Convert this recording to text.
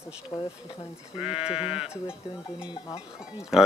So sträflich, wenn sich Leute so Hunde zutun, die nichts machen. Ja.